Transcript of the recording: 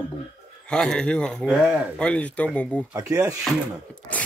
Bambu. É. Olha onde está o bambu. Aqui é a China.